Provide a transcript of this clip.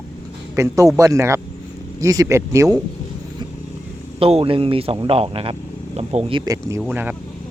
เป็นตู้เบิ้ลนะครับ 21 นิ้ว ตู้หนึ่งมี 2 ดอกนะครับลำโพง 21 นิ้วนะครับ